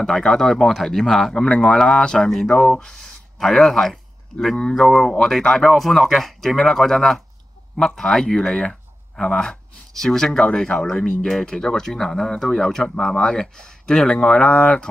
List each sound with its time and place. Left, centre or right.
0.0 s speech: centre
3.3 s speech: centre
4.6 s speech: centre
5.6 s speech: centre
14.5 s speech: left